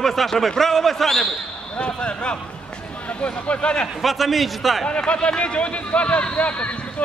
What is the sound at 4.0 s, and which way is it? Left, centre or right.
Speech, centre.